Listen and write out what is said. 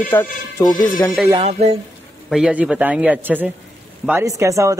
तक 24 घंटे यहाँ पे भैया जी बताएंगे अच्छे से बारिश कैसा होता।